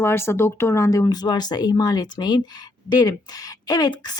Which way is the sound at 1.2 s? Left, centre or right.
Left.